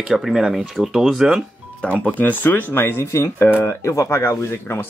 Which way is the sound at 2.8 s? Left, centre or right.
Left.